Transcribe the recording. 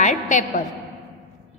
Paper.